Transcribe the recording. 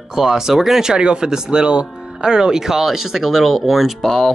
claw. So we're gonna try to go for this little, I don't know what you call it, it's just like a little orange ball.